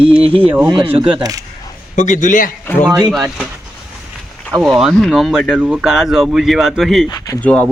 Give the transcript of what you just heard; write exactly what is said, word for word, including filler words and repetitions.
એ હી એવું કરશો કયો તાર? હું કીધું લે રોમજી. વાત છે. આ વાનું નામ બદલવું કાળા જોબુ જેવા તો હી. જો.